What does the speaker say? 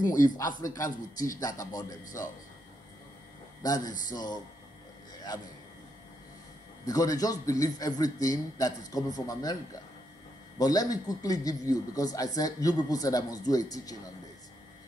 If Africans would teach that about themselves, that is so, I mean, because they just believe everything that is coming from America. But let me quickly give you, because I said, you people said I must do a teaching on this.